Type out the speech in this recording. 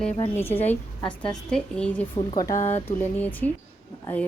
এবার নিচে যাই আস্তে আস্তে। এই যে ফুল কটা তুলে নিয়েছি।